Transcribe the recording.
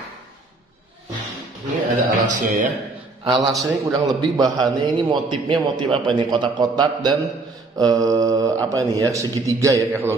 Ini ada alasnya ya. Alasnya kurang lebih bahannya ini motifnya motif apa ini? Kotak-kotak dan apa ini ya, segitiga ya, kayak.